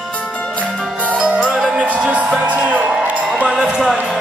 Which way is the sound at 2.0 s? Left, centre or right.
Right.